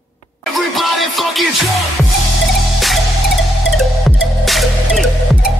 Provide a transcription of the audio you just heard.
Everybody fucking jump!